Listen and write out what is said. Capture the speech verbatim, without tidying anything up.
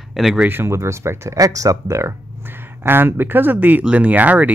integration with respect to x up there. And because of the linearity